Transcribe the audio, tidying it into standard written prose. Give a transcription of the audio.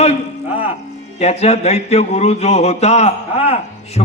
त्याचा दैत्य गुरु जो होता.